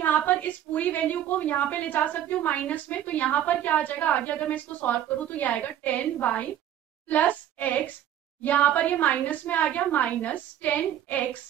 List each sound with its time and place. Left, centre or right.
0.0 s a woman's voice: left